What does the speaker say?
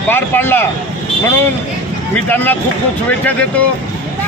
पार पाडला, म्हणून मी त्यांना खूप खूप शुभेच्छा देतो.